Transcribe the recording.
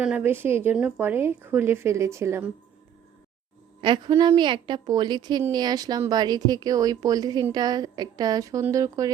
না বেশি, এই জন্য পরে খুলে ফেলেছিলাম। এখন আমি একটা পলিথিন নিয়ে আসলাম বাড়ি থেকে। ওই পলিথিনটা একটা সুন্দর করে।